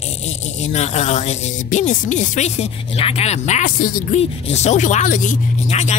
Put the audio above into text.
in business administration, and I got a master's degree in sociology, and I got